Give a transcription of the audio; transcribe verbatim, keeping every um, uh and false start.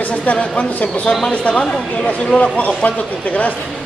¿Cuándo se empezó a armar esta banda? ¿O cuándo te integraste?